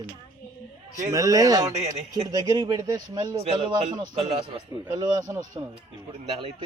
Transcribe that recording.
Smell ఎలా ఉండేయని. చూడు, దగ్గరికి పెడితే స్మెల్, కళ్ళు వాసన వస్తుంది. కళ్ళు వాసన వస్తుంది. కళ్ళు వాసన వస్తున్నది. ఇప్పుడు ఇందాకలైతే.